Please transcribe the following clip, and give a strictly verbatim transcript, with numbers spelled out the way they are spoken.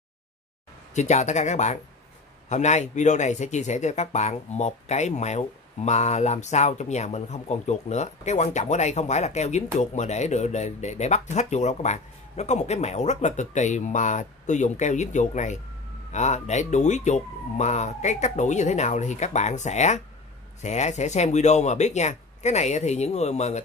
Xin chào tất cả các bạn. Hôm nay video này sẽ chia sẻ cho các bạn một cái mẹo mà làm sao trong nhà mình không còn chuột nữa. Cái quan trọng ở đây không phải là keo dính chuột mà để để để, để, để bắt hết chuột đâu các bạn. Nó có một cái mẹo rất là cực kỳ mà tôi dùng keo dính chuột này à, để đuổi chuột, mà cái cách đuổi như thế nào thì các bạn sẽ sẽ sẽ xem video mà biết nha. Cái này thì những người mà người